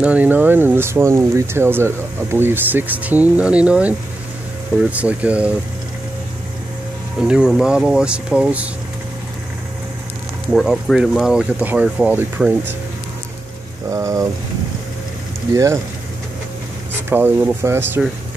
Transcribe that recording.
And this one retails at, I believe, $16.99, or it's like a newer model, I suppose. More upgraded model, got the higher quality print. Yeah, it's probably a little faster.